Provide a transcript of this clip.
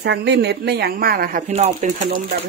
สั่งในเน็ตในหยังมานะคะพี่น้อง เป็นขนมแบบ